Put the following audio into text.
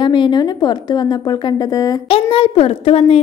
മേനോന് പുറത്തു വന്നപ്പോൾ കണ്ടത്. എന്നാൽ പുറത്തു വന്ന